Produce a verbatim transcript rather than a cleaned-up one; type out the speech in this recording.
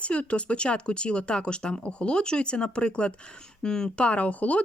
То спочатку тіло також там охолоджується, наприклад, пара охолоджується.